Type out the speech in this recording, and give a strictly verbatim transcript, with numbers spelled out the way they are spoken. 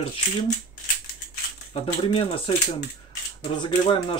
Перчим. Одновременно с этим разогреваем наш